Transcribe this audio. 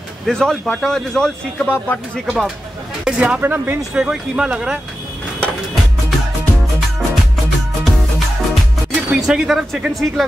This all butter, this all seekh kebab, mutton seekh kebab. यहाँ पे ना mince देखो, कीमा लग रहा है। ये पीछे की तरफ चिकन सीख लग।